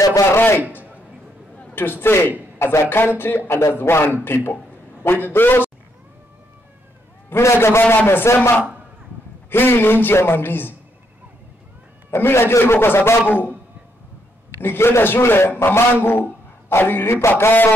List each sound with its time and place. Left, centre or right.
0.0 s a sound: left
0.3 s a man's voice: left
1.8 s a man's voice: left
7.5 s a man's voice: left
7.8 s a man's voice: left
12.1 s a man's voice: left
14.6 s a man's voice: left